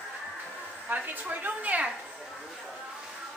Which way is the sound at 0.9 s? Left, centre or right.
Right.